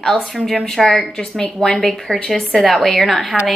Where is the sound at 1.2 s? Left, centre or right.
Centre.